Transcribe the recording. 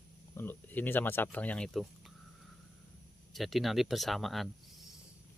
Untuk ini sama cabang yang itu. Jadi nanti bersamaan.